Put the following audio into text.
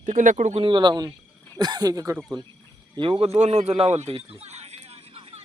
तिकडल्या कडकून येऊ लावून एका कडकून येऊ दोन ओझं लावल तर इथले.